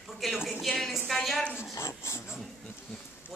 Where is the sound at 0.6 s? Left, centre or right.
Centre.